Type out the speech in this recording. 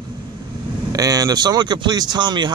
And if someone could please tell me